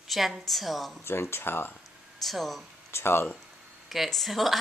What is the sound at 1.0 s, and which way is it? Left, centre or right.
Speech, left.